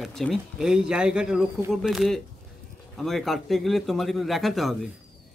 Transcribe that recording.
আমি এই জায়গাটা লক্ষ্য করবে যে আমাকে কাটতে গেলে তোমাদেরকে দেখাতে হবে।